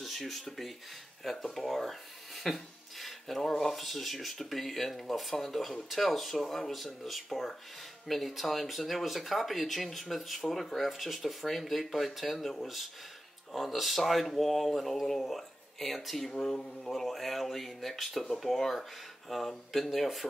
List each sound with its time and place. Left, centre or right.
0.0 s speech: centre
16.3 s speech: centre
16.8 s speech: centre